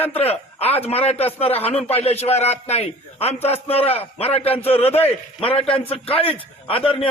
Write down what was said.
आज मराठा असणारा हाणून पाहिल्याशिवाय राहत नाही. आमचं असणारा मराठ्यांचं हृदय, मराठ्यांचं काळीज आदरणीय.